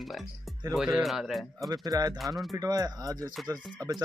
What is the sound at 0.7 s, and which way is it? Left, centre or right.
Speech, centre.